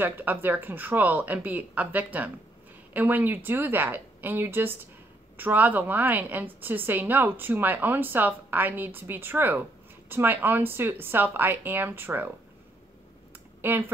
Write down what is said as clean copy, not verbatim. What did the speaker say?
Of their control and be a victim. And when you do that and you just draw the line and to say no to my own self, I need to be true. To my own self, I am true. And for